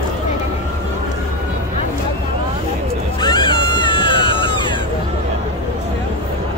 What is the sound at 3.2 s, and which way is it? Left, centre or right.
Screaming, centre.